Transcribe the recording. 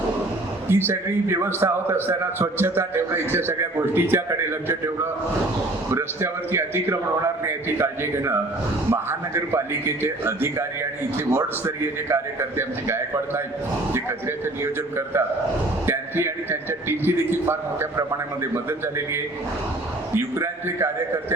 ही सगळी व्यवस्था होत असताना स्वच्छता ठेवणं, इथल्या सगळ्या गोष्टीच्याकडे लक्ष ठेवणं, रस्त्यावरती अतिक्रमण होणार नाही याची काळजी घेणं, महानगरपालिकेचे अधिकारी आणि इथे वॉर्डस्तरीय जे कार्यकर्ते आमचे गायकवाड साहेब जे कचऱ्याचं नियोजन करतात, त्यांची आणि त्यांच्या टीमची देखील फार मोठ्या प्रमाणामध्ये मदत झालेली आहे. युक्रांदचे कार्यकर्ते.